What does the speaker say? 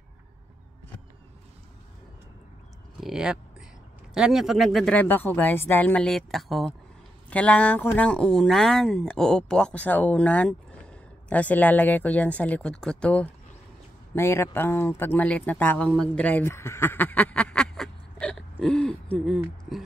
Yep. Alam niyo, pag nagda-drive ako, guys, dahil maliit ako, kailangan ko ng unan. Uupo ako sa unan. Tapos ilalagay ko dyan sa likod ko to. Mahirap ang pag maliit na tao ang mag-drive.